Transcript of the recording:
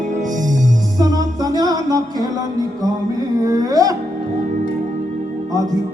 सनातन्यांना केलं निकामे आधी.